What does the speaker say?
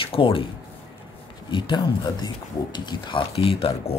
করে, এটা আমরা দেখব কি কি থাকে, তার।